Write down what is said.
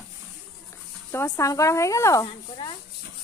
তোমার স্নান করা হয়ে গেল?